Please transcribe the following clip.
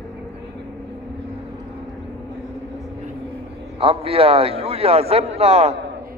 Haben wir Julia Semtner.